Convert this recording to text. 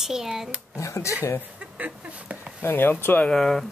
钱。你要钱？那你要赚啊。